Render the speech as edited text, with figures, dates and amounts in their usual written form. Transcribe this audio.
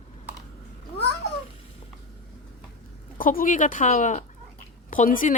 거북이가 다 번지네.